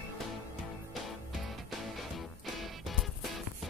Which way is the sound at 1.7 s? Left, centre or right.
Centre.